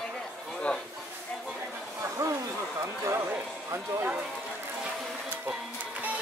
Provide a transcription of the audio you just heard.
앉아. 앉아.